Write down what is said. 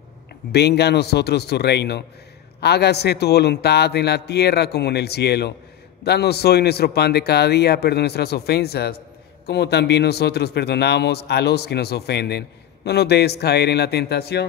Venga a nosotros tu reino. Hágase tu voluntad en la tierra como en el cielo. Danos hoy nuestro pan de cada día, perdona nuestras ofensas, como también nosotros perdonamos a los que nos ofenden. No nos dejes caer en la tentación.